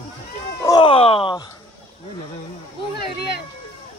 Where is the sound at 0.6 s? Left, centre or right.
Centre.